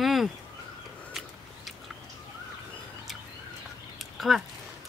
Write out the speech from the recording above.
Khaba.